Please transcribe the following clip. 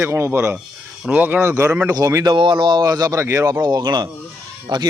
ઠેકાણું પર અને ઓગણ ગવર્મેન્ટ હોમી દવા વાળવા આવે છે આપણા ઘેર, આપણા ઓગણ આખી.